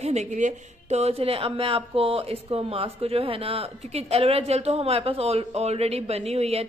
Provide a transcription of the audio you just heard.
कहने के लिए। तो चलें अब मैं आपको इसको मास्क को जो है ना, क्योंकि aloe vera gel तो हमारे पास ऑलरेडी बनी हुई है।